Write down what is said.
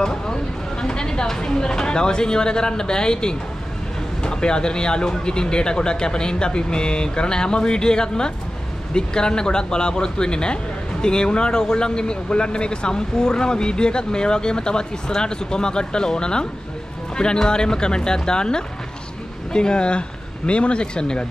ඔව්, මං හිතන්නේ දවසින් ඉවර කරන්න. දවසින් ඉවර කරන්න බෑ ඉතින්. අපේ ආදරණීය යාළුවන්ගේ ඉතින් ඩේටා ගොඩක් කැපෙන හින්දා අපි මේ කරන හැම වීඩියෝ එකක්ම දික් කරන්න ගොඩක් බලාපොරොත්තු වෙන්නේ නෑ. ඉතින් ඒ වුණාට ඔයගොල්ලන්ට මේක සම්පූර්ණම වීඩියෝ එකක් මේ වගේම තවත් ඉස්සරහට සුපර් මාකට් වල ඕන නම් අපිට අනිවාර්යයෙන්ම කමෙන්ට් එකක් දාන්න. ඉතින් මේ මොන සෙක්ෂන් එකක්ද?